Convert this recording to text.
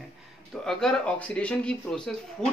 तो अगर ऑक्सीडेशन की प्रोसेस फूड